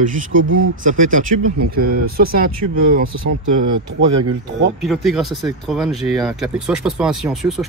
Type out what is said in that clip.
Jusqu'au bout, ça peut être un tube. Donc soit c'est un tube en 63,3. Piloté grâce à cette vanne, j'ai un clapet. Soit je passe par un silencieux, soit je